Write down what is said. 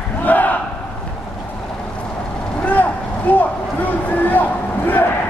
Революція!